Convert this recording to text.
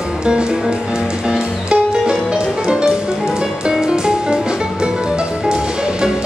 (no speech)